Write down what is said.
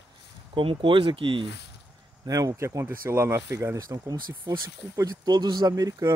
Como coisa que, né, o que aconteceu lá no Afeganistão, como se fosse culpa de todos os americanos.